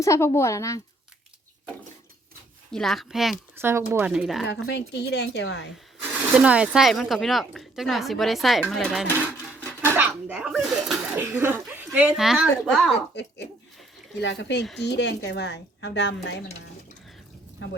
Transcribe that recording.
ใส่ผักบัวแล้วนาง อีหลาแพงใส่ผักบัวนะอีหลา เหลือคำเพลงกี้แดงใจวาย จะหน่อยใส่มันกับพี่น้องจักหน่อยสิบ่ได้ใส่มันเลยได้นะ เขาดำแต่เขาไม่แดงเลยเห็น ฮะ หรือเปล่า กีฬาคำเพลงกี้แดงใจวายเฮาดำไหนมันมา